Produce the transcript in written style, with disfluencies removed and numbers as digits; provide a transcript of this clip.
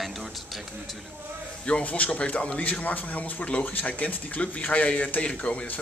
Door te trekken natuurlijk. Johan Voskamp heeft de analyse gemaakt van Helmond Sport, logisch. Hij kent die club. Wie ga jij tegenkomen in het veld?